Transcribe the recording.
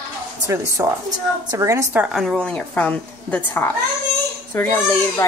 It's really soft. So we're going to start unrolling it from the top. So we're going to lay it right.